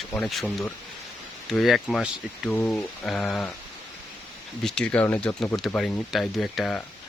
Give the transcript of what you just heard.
অনেক সুন্দর। তো এই এক মাস একটু বৃষ্টির কারণে যত্ন করতে পারিনি, তাই দু একটা।